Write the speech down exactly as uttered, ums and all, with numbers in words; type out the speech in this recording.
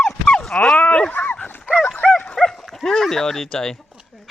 อ้าว เดี๋ยวดีใจ